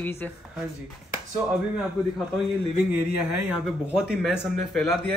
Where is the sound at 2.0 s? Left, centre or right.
Centre.